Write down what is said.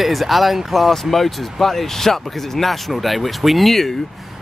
It is Alan Class Motors, but it's shut because it's National Day, which we knew.